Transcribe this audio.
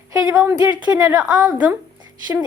Helvamı bir kenara aldım. Şimdi